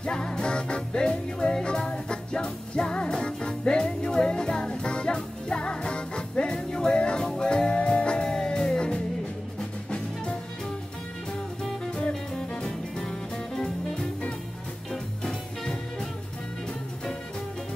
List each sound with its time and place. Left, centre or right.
0.0 s music: centre
11.8 s music: centre